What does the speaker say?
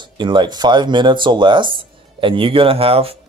In like 5 minutes or less, and you're gonna have